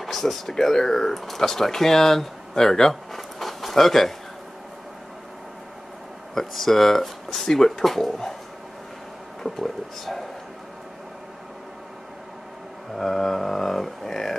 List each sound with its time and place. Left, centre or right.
0.0 s speech: centre
6.3 s speech: centre
9.4 s speech: centre
12.9 s a sound: centre